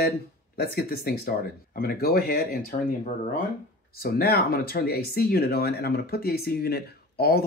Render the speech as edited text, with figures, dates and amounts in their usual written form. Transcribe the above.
Let's get this thing started. I'm gonna go ahead and turn the inverter on. So now I'm gonna turn the AC unit on, and I'm gonna put the AC unit all the